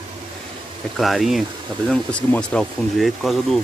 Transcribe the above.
É clarinha. Talvez eu não consiga mostrar o fundo direito por causa do